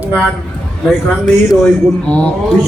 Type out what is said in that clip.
งานในครั้งนี้โดยคุณ วิ